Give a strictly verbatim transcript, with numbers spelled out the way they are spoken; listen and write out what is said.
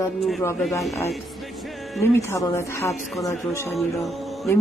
نور را ببلعد، نمی‌تواند حبس کند روشنی را.